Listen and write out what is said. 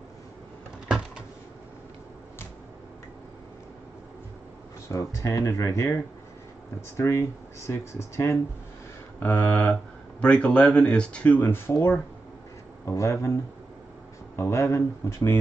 So 10 is right here. That's 3. 6 is 10. Break 11 is 2 and 4. 11, 11, which means